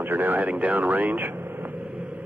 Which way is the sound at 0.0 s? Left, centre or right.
Right.